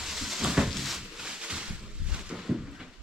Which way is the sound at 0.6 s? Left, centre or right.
Centre.